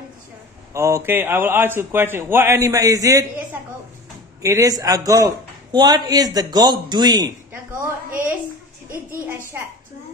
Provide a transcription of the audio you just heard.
Okay, I will ask you a question. What animal is it? It is a goat. It is a goat. What is the goat doing? The goat is eating a shirt.